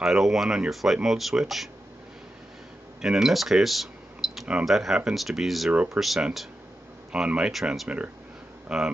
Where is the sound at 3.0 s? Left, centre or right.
Centre.